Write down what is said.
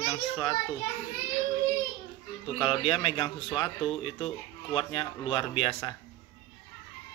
Megang sesuatu. Tuh kalau dia megang sesuatu itu kuatnya luar biasa.